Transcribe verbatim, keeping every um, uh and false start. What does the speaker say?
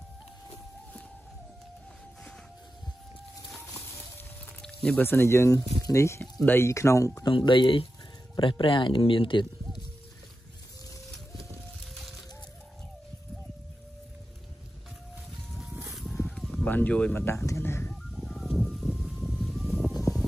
នេះបើសិនជាយើងនេះដីក្នុងក្នុងដីអីប្រេះប្រេះអាចនឹងមានទៀតបានយកឲ្យមកដាក់ទៀតណា។